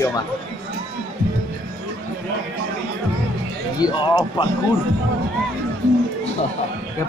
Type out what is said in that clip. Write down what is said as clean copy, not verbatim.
Dios, parkour. ¡Qué